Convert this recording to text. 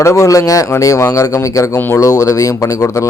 தொடர்பு இல்லைங்க. வண்டியை வாங்குறதுக்கும் விற்கிறக்கும் முழு உதவியும் பண்ணி கொடுத்துடலாம்.